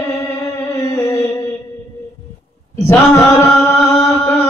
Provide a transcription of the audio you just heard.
ज़हरा का।